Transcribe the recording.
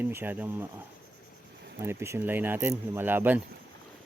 Masyadong manipis yung line natin, lumalaban.